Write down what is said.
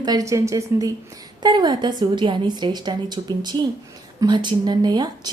పరిచయం చేసింది. తర్వాత సూర్యాని శ్రేష్ఠాని చూపించి, మా చిన్నన్నయ్య.